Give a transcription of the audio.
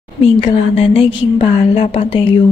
မင်္ဂလာနံနက်ခင်းပါ။ လှပတဲ့ရုံ။